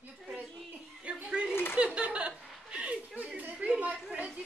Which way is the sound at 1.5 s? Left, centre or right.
Left.